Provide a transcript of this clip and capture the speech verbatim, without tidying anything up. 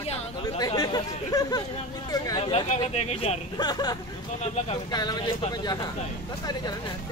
Belakang kata yang kejar. Kau nak belakang. Tungkai lah macam itu panjang. Santai dia jalan.